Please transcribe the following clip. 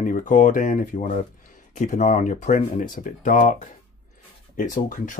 Any recording, if you want to keep an eye on your print and it's a bit dark, it's all controlled.